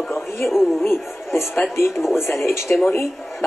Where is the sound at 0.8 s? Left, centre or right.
Left.